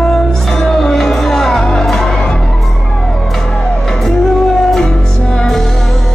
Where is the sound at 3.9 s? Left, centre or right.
Centre.